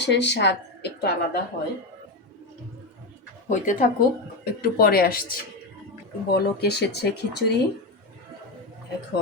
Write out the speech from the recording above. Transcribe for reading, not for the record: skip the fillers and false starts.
স্বাদ একটু আলাদা হয়। হইতে থাকুক, একটু পরে আসছি। বলক এসেছে খিচুড়ি। এখন।